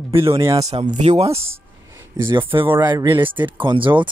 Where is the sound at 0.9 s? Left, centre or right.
Right.